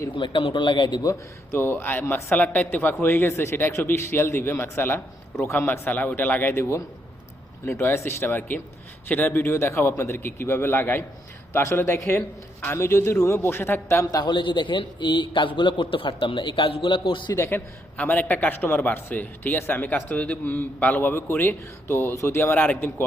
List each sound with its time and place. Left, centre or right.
0.2 s a man's voice: left
1.5 s a man's voice: left
14.3 s a man's voice: left
17.5 s a man's voice: left